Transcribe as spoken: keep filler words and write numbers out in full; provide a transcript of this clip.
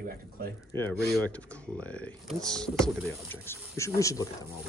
Radioactive clay. Yeah, radioactive clay. Let's let's look at the objects. We should we should look at them while